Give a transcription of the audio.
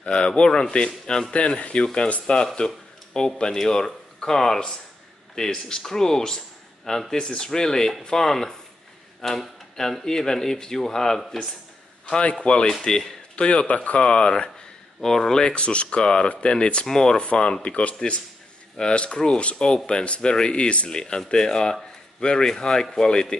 Warranty, and then you can start to open your cars, these screws, and this is really fun. And even if you have this high quality Toyota car or Lexus car, then it's more fun because this screws opens very easily and they are very high quality.